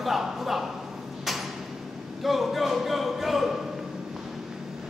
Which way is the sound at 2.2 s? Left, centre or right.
Centre.